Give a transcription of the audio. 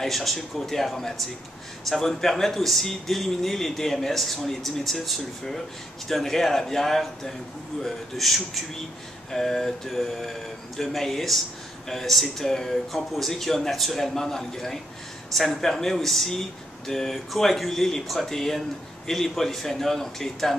Aller chercher le côté aromatique. Ça va nous permettre aussi d'éliminer les DMS, qui sont les diméthylsulfures, qui donneraient à la bière d'un goût de chou cuit, de maïs. C'est un composé qu'il y a naturellement dans le grain. Ça nous permet aussi de coaguler les protéines et les polyphénols, donc les tanins.